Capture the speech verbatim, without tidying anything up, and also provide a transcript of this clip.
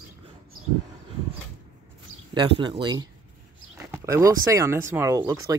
Definitely. But I will say on this model, it looks like